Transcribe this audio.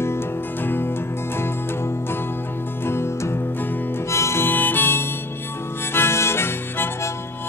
(no speech)